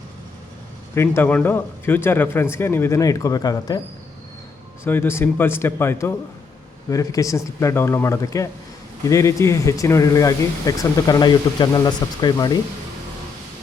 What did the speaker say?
Print ತೊಗೊಂಡು future ರೆಫರೆನ್ಸ್ಗೆ ನೀವು ಇದನ್ನು ಇಟ್ಕೋಬೇಕಾಗತ್ತೆ. ಸೊ ಇದು ಸಿಂಪಲ್ ಸ್ಟೆಪ್ ಆಯಿತು ವೆರಿಫಿಕೇಷನ್ ಸ್ಲಿಪ್ನ ಡೌನ್ಲೋಡ್ ಮಾಡೋದಕ್ಕೆ. ಇದೇ ರೀತಿ ಹೆಚ್ಚಿನ ವಿಡಿಯೋಗಳಿಗಾಗಿ ಟೆಕ್ಸ್ ಅಂತ ಕನ್ನಡ ಯೂಟ್ಯೂಬ್ ಚಾನಲ್ನ ಸಬ್ಸ್ಕ್ರೈಬ್ ಮಾಡಿ.